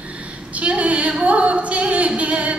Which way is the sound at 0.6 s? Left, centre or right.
Right.